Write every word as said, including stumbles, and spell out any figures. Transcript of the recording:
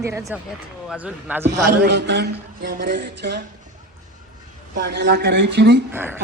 मंदिरात जाऊयात. हो, अजून अजून झालं नाही. ओढाताण रामरायाच्या पाण्याला करायची नाही.